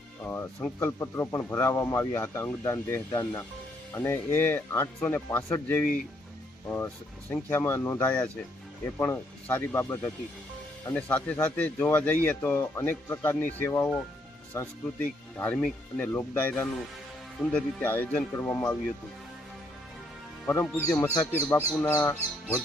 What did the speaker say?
સંકલ્પપત્રો પણ ભરાવવામાં આવ્યા હતા અંગદાન દેહદાનના, અને એ 865 જેવી સંખ્યામાં નોંધાયા છે. એ પણ સારી બાબત હતી. અને સાથે સાથે જોવા જઈએ તો અનેક પ્રકારની સેવાઓ, સાંસ્કૃતિક, ધાર્મિક અને લોકડાયરાનું સુંદર રીતે આયોજન કરવામાં આવ્યું હતું. પરમ પૂજ્ય મસાપીર બાપુના.